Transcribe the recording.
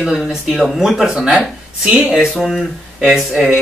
De un estilo muy personal. Sí, es.